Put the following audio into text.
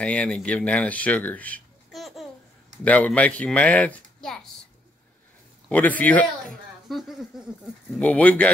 Hand and give Nana sugars. Mm-mm. That would make you mad? Yes. What if you... Really mad. Well, we've got